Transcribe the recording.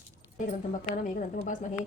ఏకదంతం భక్తానాం ఏకదంతముపాస్మహే.